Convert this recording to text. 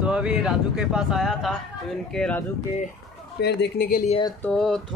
तो अभी राजू के पास आया था, तो इनके राजू के पैर देखने के लिए तो।